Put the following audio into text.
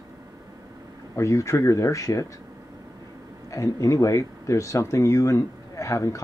Or you trigger their shit. And anyway, there's something you and have in